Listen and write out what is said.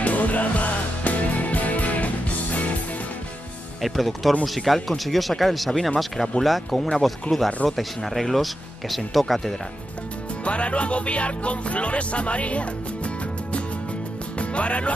El productor musical consiguió sacar el Sabina más crápula con una voz cruda, rota y sin arreglos que sentó cátedra. Para no agobiar con flores a María, para no.